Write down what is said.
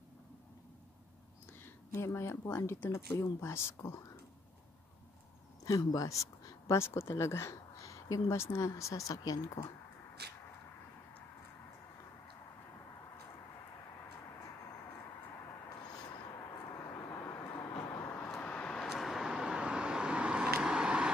Maya-maya po, andito na po yung bus ko. Bus ko talaga. Yung bus na sasakyan ko.